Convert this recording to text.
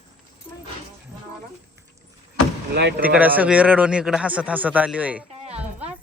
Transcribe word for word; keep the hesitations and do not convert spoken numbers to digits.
तिकडे सगळी रडून इकडे हसत हसत आली होय.